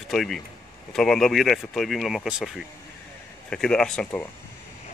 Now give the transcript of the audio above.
ال tie beam، وطبعا ده بيضعف ال tie beam لما اكسر فيه، فكده أحسن طبعا.